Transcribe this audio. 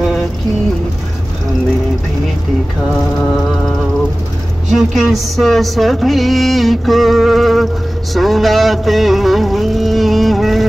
की हमें भी दिखाओ। ये किस्से सभी को सुनाते नहीं हैं।